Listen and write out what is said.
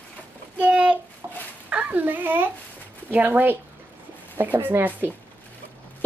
You gotta wait. That comes nasty.